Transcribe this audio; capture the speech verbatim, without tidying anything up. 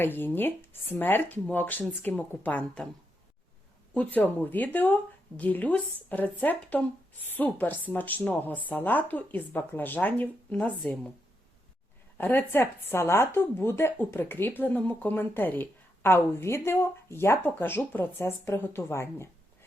Україні! Смерть мокшинським окупантам! У цьому відео ділюсь рецептом суперсмачного салату із баклажанів на зиму. Рецепт салату буде у прикріпленому коментарі, а у відео я покажу процес приготування.